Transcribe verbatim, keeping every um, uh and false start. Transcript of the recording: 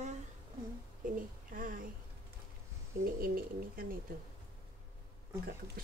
Ini, hai. Ini, ini, ini kan itu. Agak ke.